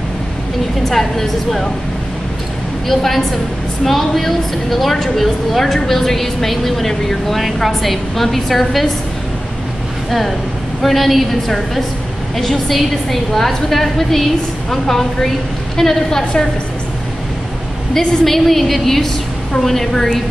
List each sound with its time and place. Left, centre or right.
0.8 s a woman's voice: centre
2.9 s a woman's voice: centre
10.8 s a woman's voice: centre
17.9 s a woman's voice: centre